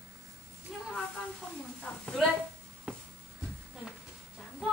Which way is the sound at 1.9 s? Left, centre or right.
Left.